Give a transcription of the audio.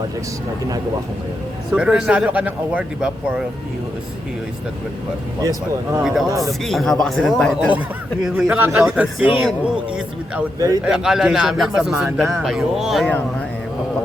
Projects na ginagawa ko ngayon. So, Pero nanalo ka ng award, di ba, for He Who Is Not Yes po. Without Sin. Ang haba kasi ng title. He Who Is Without a Sin. He Who Is Without Ay, akala Jason namin masusundan pa yun. Kaya nga eh.